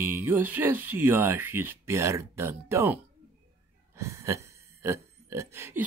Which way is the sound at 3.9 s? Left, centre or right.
Centre.